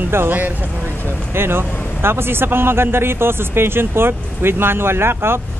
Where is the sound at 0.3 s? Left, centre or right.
Right.